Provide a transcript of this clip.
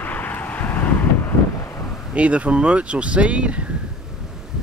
Either from roots or seed.